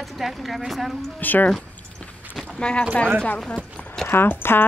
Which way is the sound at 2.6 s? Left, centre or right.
Left.